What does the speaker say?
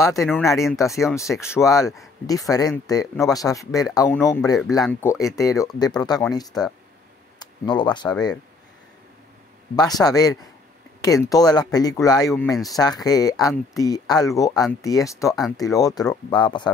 Va a tener una orientación sexual diferente. No vas a ver a un hombre blanco hetero de protagonista. No lo vas a ver. Vas a ver que en todas las películas hay un mensaje anti algo, anti esto, anti lo otro. Va a pasar.